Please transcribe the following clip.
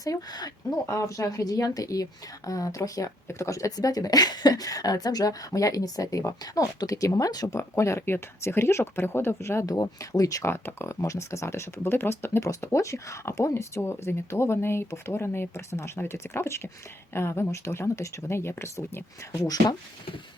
Ну, а вже градієнти і трохи, як то кажуть, отсебятины, це вже моя ініціатива. Ну, тут який момент, щоб колір від цих ріжок переходив вже до личка, так можна сказати, щоб були просто не просто очі, а повністю зімітований, повторений персонаж. Навіть оці крапочки ви можете оглянути, що вони є присутні. Вушка.